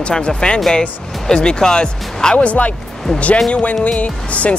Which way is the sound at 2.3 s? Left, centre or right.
Left.